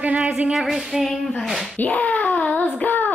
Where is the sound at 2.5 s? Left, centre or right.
Left.